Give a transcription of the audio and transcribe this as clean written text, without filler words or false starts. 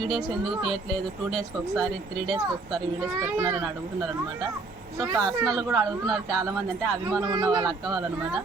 Videos ఎందుకు తీయట్లేదు, 2 డేస్కి ఒకసారి 3 డేస్కి ఒకసారి వీడియోస్ పెడుతున్నారని అడుగుతున్నారు అనమాట. సో పర్సనల్ కూడా అడుగుతున్నారు చాలా మంది, అంటే అభిమానం ఉన్న వాళ్ళ అక్క వాళ్ళు అనమాట.